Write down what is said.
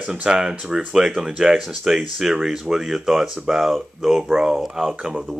Some time to reflect on the Jackson State series. What are your thoughts about the overall outcome of the